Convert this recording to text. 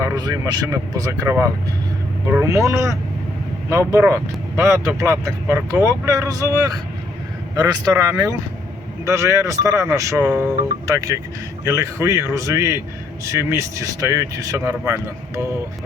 Грузові машини позакривали. Румуни наоборот, багато платних парковок для грузових, ресторанів. Даже є ресторани, що так як і легкові, і грузові всі в місті стають, і все нормально. Бо